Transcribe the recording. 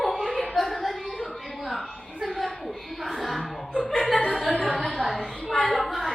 แล้วฉันเล่นที่สุดในเมืองเส้นเลือดปูดขึ้นมา ไม่เล่น อีปายร้องไห้